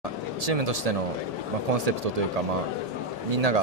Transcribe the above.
チームとしてのコンセプトというか、みんなが。